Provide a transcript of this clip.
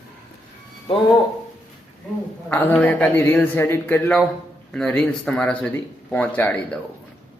તો હાલ હવે એકાદી રીલ્સ એડિટ કરી લઉં અને રીલ્સ તમારા સુધી પહોંચાડી દઉં.